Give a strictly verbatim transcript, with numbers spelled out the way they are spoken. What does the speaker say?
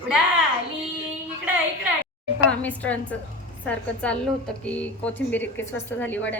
उडाली इकडं इकडं. पहा, मिस्टरांचं सारखं चाललं होतं की कोथिंबीर इतकी स्वस्त झाली वड्या.